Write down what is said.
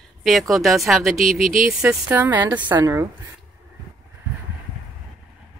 Vehicle does have the DVD system and a sunroof.